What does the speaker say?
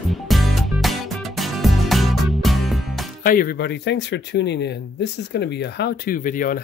Hi everybody, thanks for tuning in. This is going to be a how-to video on